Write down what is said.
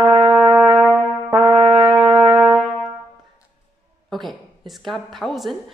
Okay, es gab Pausen.